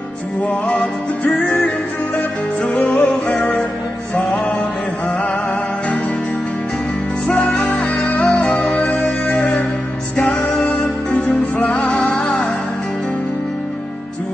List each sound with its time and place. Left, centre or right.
0.5 s music: left
7.2 s music: left